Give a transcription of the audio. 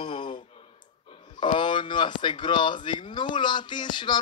Oh, nu, asta e groaznic. Nu, l-a atins și l-a